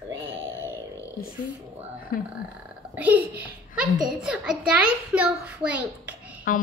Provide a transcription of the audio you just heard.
You see? What is a dino flank?